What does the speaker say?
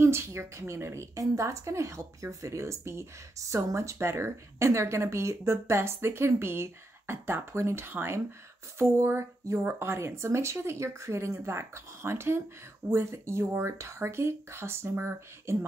into your community. And that's going to help your videos be so much better, and they're going to be the best they can be at that point in time for your audience. So make sure that you're creating that content with your target customer in mind.